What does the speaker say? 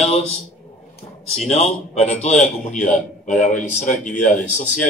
Sino para toda la comunidad, para realizar actividades sociales.